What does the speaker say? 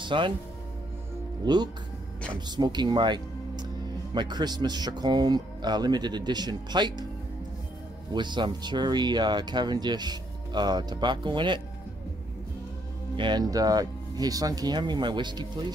Son, Luke, I'm smoking my Christmas Chacom limited edition pipe with some cherry Cavendish tobacco in it. And hey son, can you hand me my whiskey, please?